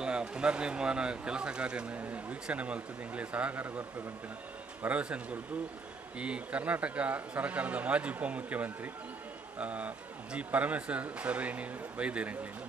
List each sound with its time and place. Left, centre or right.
0.0 s speech: centre
2.0 s speech: right
4.8 s speech: right